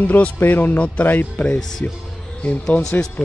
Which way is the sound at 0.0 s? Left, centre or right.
Left.